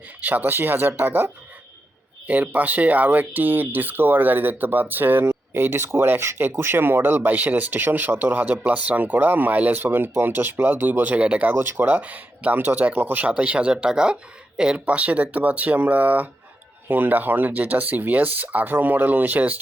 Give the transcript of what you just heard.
87,000 টাকা। এর পাশে আরও একটি ডিসকভার গাড়ি দেখতে পাচ্ছেন। এই discover 21-এ model, 22-এর registration, 17,000 plus run করা, মাইলেজ পাবেন 50 প্লাস, 2 বছর গাড়িটা কাগজ করা, দাম চাচ্ছে 1,27,000 টাকা। এর পাশে দেখতে পাচ্ছি আমরা হোন্ডা হর্নেট, যেটা সিবিএস, 18 মডেল, 19-এর।